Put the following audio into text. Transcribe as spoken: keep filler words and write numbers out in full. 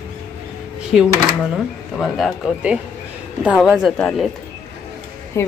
हे होईल म्हणून. तुम्हाला दाखवते. दहा वाजत आलेत. हे.